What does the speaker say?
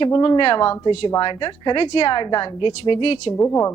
Bunun ne avantajı vardır? Karaciğerden geçmediği için bu hormon